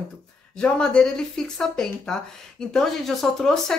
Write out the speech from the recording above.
Já o madeira, ele fixa bem, tá? Então, gente, eu só trouxe